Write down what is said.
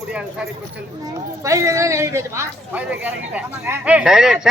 முடியாது. சரி, இப்ப சொல்லு. பயிர் இறங்கிட்டேமா? பயிருக்கு இறங்கிட்டேன். சைலண்ட்.